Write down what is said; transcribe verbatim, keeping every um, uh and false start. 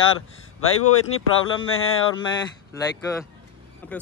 यार भाई वो इतनी प्रॉब्लम में है और मैं लाइक।